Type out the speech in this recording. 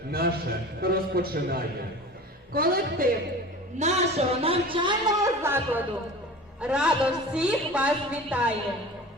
Наше розпочинає. Колектив нашого навчального закладу радо всіх вас вітає.